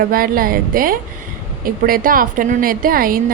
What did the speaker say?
హైదరాబాద్లో అయితే ఇప్పుడైతే ఆఫ్టర్నూన్ అయితే అయింది.